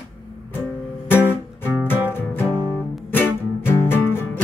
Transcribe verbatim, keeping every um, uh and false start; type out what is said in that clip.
(no speech)